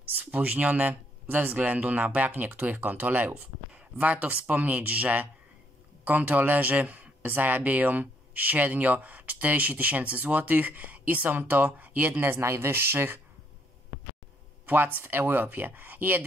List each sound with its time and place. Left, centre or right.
0.2 s speech: right
3.3 s speech: right
12.4 s speech: right
14.7 s speech: right